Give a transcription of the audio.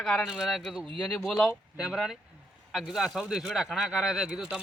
કારણે મેં કીધું ઉયને બોલાવો ટેમરાની. આ કીધું આ સૌદી છોડા ઘણા કરે છે કીધું.